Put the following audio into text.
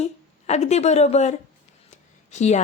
अगदी बरोबर. ही.